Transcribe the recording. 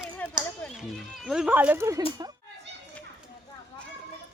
বল ভালো করে না।